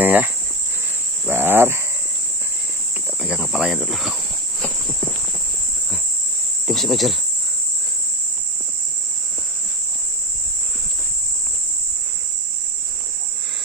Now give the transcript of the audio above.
Ya. Bentar. Kita pegang kepalanya dulu. Dia masih ngejar.